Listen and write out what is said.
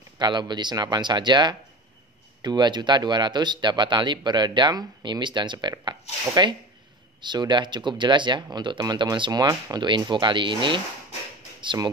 Kalau beli senapan saja 2.200.000 dapat tali, peredam, mimis, dan spare part. Oke, sudah cukup jelas ya untuk teman-teman semua untuk info kali ini. Semoga